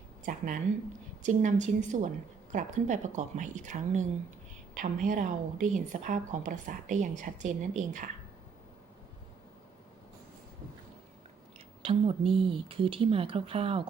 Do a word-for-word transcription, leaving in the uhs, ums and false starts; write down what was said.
จากนั้นจึงนำชิ้นส่วนกลับขึ้นไปประกอบใหม่อีกครั้งหนึ่งทำให้เราได้เห็นสภาพของปราสาทได้อย่างชัดเจนนั่นเองค่ะ ทั้งหมดนี่คือที่มาคร่าวๆ